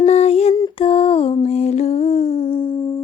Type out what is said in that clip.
ఎంతో మేలు.